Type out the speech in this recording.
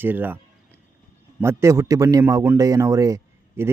ಶರೀರ. ಮತ್ತೆ ಹುಟ್ಟಿ ಬನ್ನಿ ಮಾಗುಂಡಯ್ಯನವರೇ. ಇದೇ.